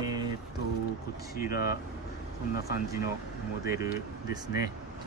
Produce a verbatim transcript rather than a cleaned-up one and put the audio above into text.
えーとこちらこんな感じのモデルですね。